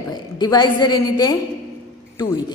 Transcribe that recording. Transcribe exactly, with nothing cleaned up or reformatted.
Divisor ಏನಿದೆ? Two ಇದೆ.